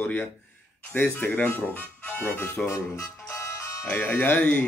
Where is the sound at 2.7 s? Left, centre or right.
Left.